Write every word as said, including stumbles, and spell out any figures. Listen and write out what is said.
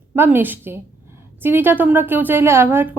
বা মিষ্টি। চিনিটা তোমরা কেউ চাইলে অ্যাভয়েড।